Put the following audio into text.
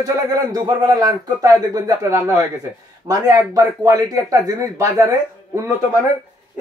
চলে গেলেন, দুপুরবেলা লাঞ্চ করতে দেখবেন যে আপনার রান্না হয়ে গেছে। মানে একবারে কোয়ালিটি একটা জিনিস বাজারে উন্নত মানের।